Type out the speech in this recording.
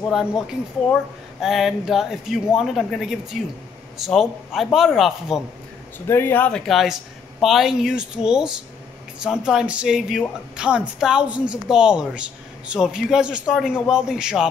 What I'm looking for, and if you want it, I'm going to give it to you. So I bought it off of him. So there you have it, guys. Buying used tools can sometimes save you tons, thousands of dollars. So if you guys are starting a welding shop,